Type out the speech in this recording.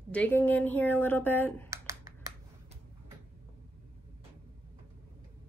Digging in here a little bit.